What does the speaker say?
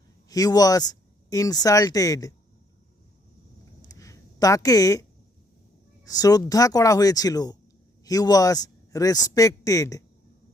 He was insulted. তাকে শ্রদ্ধা করা হয়েছিল। He was respected.